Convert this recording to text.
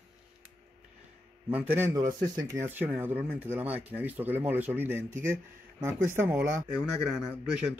Mantenendo la stessa inclinazione naturalmente della macchina, visto che le mole sono identiche, ma questa mola è una grana 200.